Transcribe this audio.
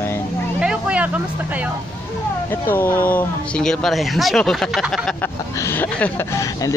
Kayo kuya, kamusta kayo? Ito, single pa rin. Joke. Hindi.